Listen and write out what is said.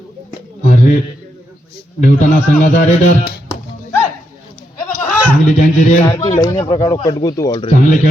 अरे, देवठाणा संघाचा रेडर, चांगली त्यांची रेड. लाईन प्रकार कटगो तू ऑलरेडी. चांगले खेळ.